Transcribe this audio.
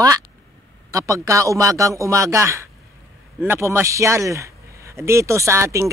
Kapag ka umagang umaga na pumasyal dito sa ating.